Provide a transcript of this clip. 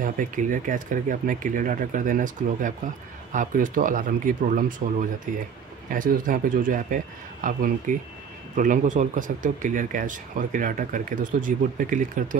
यहाँ पे clear catch करके अपने क्लियर डाटा कर देना इस क्लॉक ऐप का, आपके दोस्तों अलार्म की प्रॉब्लम सॉल्व हो जाती है। ऐसे दोस्तों यहाँ पे जो जो ऐप है आप उनकी प्रॉब्लम को सॉल्व कर सकते हो क्लियर कैश और क्लियर डाटा करके। दोस्तों जी बूट पे क्लिक करते हो।